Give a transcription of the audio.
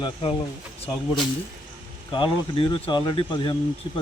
ఎకరాలు సాగుబడి ఉంది. కాలువకి నీరు వచ్చి ఆల్రెడీ 15 నుంచి